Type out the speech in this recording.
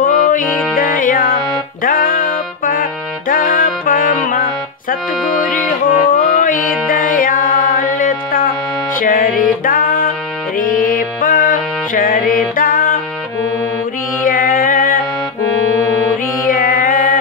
होई दया। ध प म सतगुर होई दयालता। शरदा रे प शरदा पूरियै पूरियै।